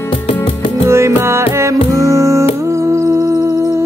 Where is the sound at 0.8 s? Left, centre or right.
Right.